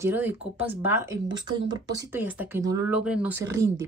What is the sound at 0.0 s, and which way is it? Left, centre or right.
Speech, centre.